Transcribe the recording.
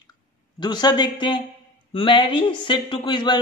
दूसरा देखते हैं, Mary said to को इस बार।